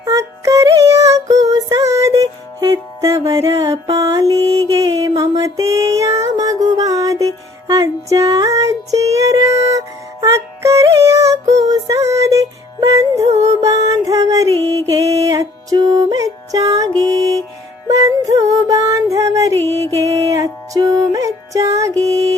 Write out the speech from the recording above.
ಅಕ್ಕರೆಯ ಕೂಸಾದೆ, ಹೆತ್ತವರ ಪಾಲಿಗೆ ಮಮತೆಯ ಮಗುವಾದೆ. ಅಜ್ಜ ಅಜ್ಜಿಯರ ಅಕ್ಕರೆಯ ಕೂಸಾದೆ, ಬಂಧು ಬಾಂಧವರಿಗೆ ಅಚ್ಚುಮೆಚ್ಚಾಗಿ, ಬಂಧು ಬಾಂಧವರಿಗೆ ಅಚ್ಚುಮೆಚ್ಚಾಗಿ.